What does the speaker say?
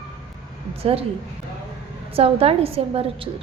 जरी 14 डिसेंबर.